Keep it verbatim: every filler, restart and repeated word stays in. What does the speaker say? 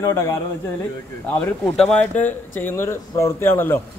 കാരണം വെച്ചാൽ അവർ കൂട്ടമായിട്ട് ചെയ്യുന്നൊരു പ്രവൃത്തിയാണല്ലോ.